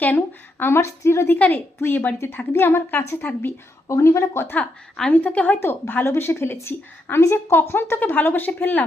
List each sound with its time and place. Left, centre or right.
0.6 s a woman's voice: left
1.4 s a woman's voice: left
4.9 s a woman's voice: centre
5.5 s a woman's voice: left